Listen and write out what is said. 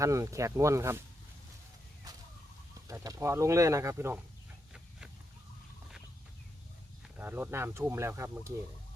พันธุ์แขกนวลครับ ก็จะเพาะลงเลยนะครับ พี่น้อง ก็รดน้ำชุ่มแล้วครับเมื่อกี้